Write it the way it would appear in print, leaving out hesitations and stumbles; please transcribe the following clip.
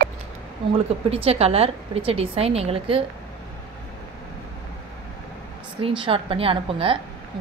உங்களுக்கு பிடிச்ச கலர், பிடிச்ச டிசைன் எங்களுக்கு ஸ்க்ரீன்ஷாட் பண்ணி அனுப்புங்க.